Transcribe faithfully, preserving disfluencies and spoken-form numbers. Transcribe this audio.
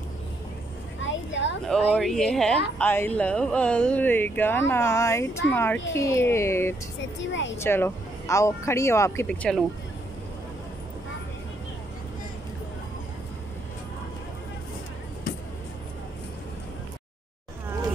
और ये है I love Al Rigga night market. चलो आओ, खड़ी हो, आपकी पिक्चर लूँ।